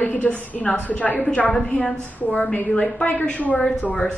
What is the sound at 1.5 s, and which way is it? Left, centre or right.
Speech, left.